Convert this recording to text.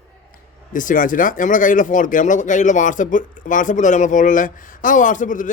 Just കാണിച്ചിട്ടാ. നമ്മളെ കയ്യിലുള്ള phone എടുക്കുക, നമ്മളെ കയ്യിലുള്ള വാട്സപ്പ് ഉണ്ടല്ലോ നമ്മളെ ഫോണിലുള്ള ആ വാട്സപ്പ് എടുത്തിട്ട്.